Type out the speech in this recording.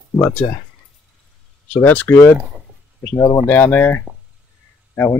But so that's good. There's another one down there. Now, when